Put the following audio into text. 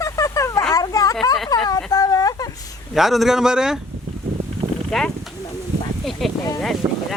யார் வந்திருக்கான்னு பாரு.